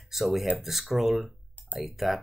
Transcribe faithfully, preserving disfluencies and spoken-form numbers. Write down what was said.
So we have the scroll, I tap.